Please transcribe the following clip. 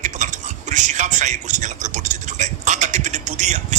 തട്ടിപ്പ് നടത്തുന്ന ഒരു ഷിഹാബ് ഷായെ കുറിച്ച് ഞങ്ങൾ റിപ്പോർട്ട് ചെയ്തിട്ടുണ്ട്. ആ തട്ടിപ്പിന്റെ പുതിയ